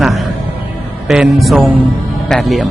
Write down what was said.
ณะ เป็นทรงแปดเหลี่ยม